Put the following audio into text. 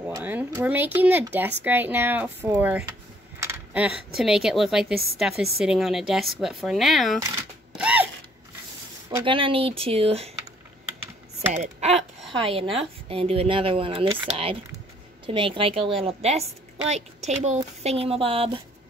One. We're making the desk right now for to make it look like this stuff is sitting on a desk, but for now, we're gonna need to set it up high enough and do another one on this side to make like a little desk-like table thingy-mabob.